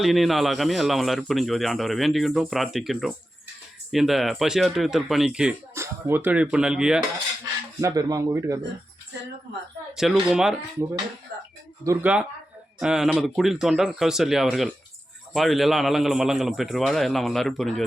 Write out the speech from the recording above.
இனி நாளாகமே எல்லாம் வல்ல அருட்பெருஞ்சோதி ஆண்டவரை வேண்டுகின்றோம், பிரார்த்திக்கின்றோம். இந்த பசியாற்றுவித்தல் பணிக்கு ஒத்துழைப்பு நல்கிய என்ன பேருமா உங்கள் வீட்டுக்காரர்? செல்வகுமார். உங்கள் பேர்? துர்கா. நமது குடில் தொண்டர் கௌசல்யா அவர்கள் வாழ்வில் எல்லா நலங்களும் வளங்களும் பெற்று வாழ எல்லாம் வல்ல அருட்பெருஞ்சோதி.